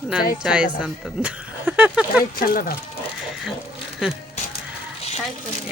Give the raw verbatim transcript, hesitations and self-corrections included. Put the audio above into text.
ನನ್ನ ಚಾಯ್ಸ್ ಅಂತಂದು. ಚಾಯ್ ಚಂದ ಅದಾವ.